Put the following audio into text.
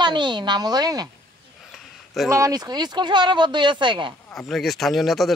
জানি নামও জানি না। স্কুল শহরে বদ্ধ হয়েছে। আপনার কি স্থানীয় নেতাদের?